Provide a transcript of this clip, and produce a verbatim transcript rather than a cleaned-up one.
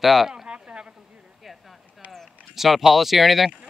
That. You don't have to have a computer. Yeah, it's not, it's not a... It's not a policy or anything?